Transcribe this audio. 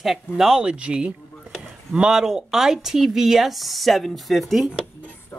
Technology, model ITVS 750.